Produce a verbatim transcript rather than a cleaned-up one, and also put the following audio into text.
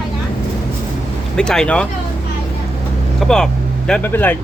ไม่ไกลเนาะ เขาบอกได้ไม่เป็นไร